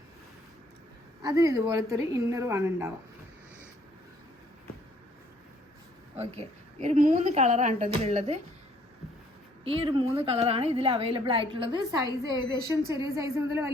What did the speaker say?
അതിന് ഇതുപോലത്തെ ഒരു ഇന്നറുമാണ് ഉണ്ടാവുക. ഓക്കെ, ഈ ഒരു മൂന്ന് കളറാണ് കേട്ടോ ഇതിലുള്ളത്. ഈ ഒരു മൂന്ന് കളറാണ് ഇതിൽ അവൈലബിൾ ആയിട്ടുള്ളത്. സൈസ് ഏകദേശം ചെറിയ സൈസ് മുതൽ വലിയ.